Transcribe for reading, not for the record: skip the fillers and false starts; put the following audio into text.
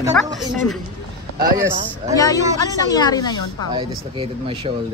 Injury. Ah, yes. Yeah, yung ano nangyari na yon, Pao? I dislocated my shoulder.